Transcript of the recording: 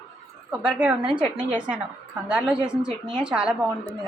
కొబ్బరికాయ ఉందని చట్నీ చేశాను. కంగారులో చేసిన చట్నీయే చాలా బాగుంటుంది.